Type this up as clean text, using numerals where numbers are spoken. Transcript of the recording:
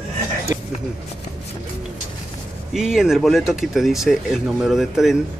Y en el boleto aquí te dice el número de tren.